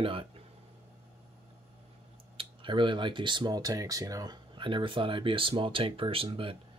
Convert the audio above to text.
Not. I really like these small tanks, you know. I never thought I'd be a small tank person, but